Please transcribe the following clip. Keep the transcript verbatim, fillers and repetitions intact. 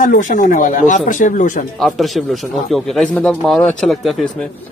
Lotion होने वाला है, after shave lotion. After shave lotion, okay okay guys, मतलब मारो अच्छा लगता है फेस में।